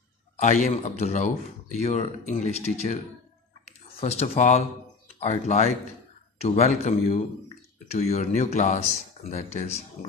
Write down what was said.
I am Abdul Rauf, your English teacher. First of all, I'd like to welcome you to your new class, that is